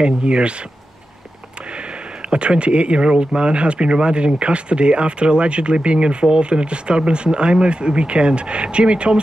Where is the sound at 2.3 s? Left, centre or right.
Right.